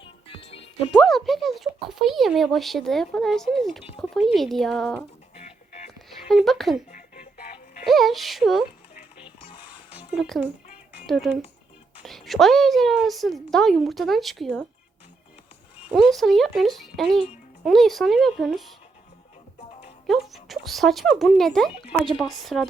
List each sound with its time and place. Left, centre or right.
0.0 s music: centre
0.9 s speech: centre
5.4 s music: left
5.9 s a sound: centre
7.9 s speech: centre
10.1 s speech: centre
16.0 s speech: centre
20.1 s speech: centre